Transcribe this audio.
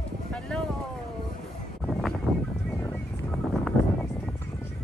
Hello.